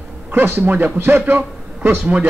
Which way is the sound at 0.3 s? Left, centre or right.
Right.